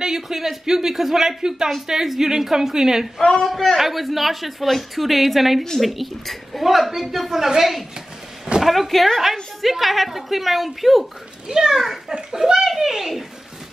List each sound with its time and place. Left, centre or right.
0.0 s speech: centre
3.2 s a man's voice: left
3.4 s a woman's voice: centre
8.6 s a woman's voice: centre
11.4 s speech: centre